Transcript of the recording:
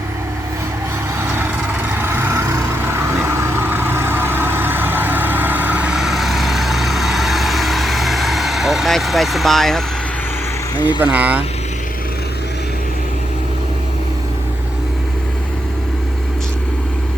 นี่ ออกได้สบายๆ ครับ ไม่มีปัญหา